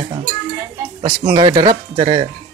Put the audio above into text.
Pas menggawe derap jare.